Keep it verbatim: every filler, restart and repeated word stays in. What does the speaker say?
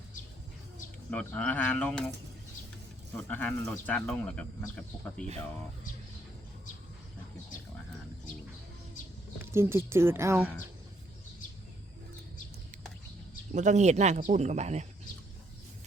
ลดอาหารลง ลดอาหารลดจัดลงแล้วก็มันก็ปกติดอก มันเกี่ยวกับอาหารกู กินจืดๆเอา บ่ต้องเฮ็ดหน้าข้าวปุ้นกับบาดเนี่ย